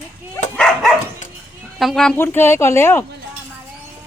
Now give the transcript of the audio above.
ทำความคุ้นเคยก่อนเร็ว